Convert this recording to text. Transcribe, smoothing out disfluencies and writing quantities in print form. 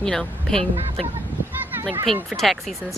paying for taxis.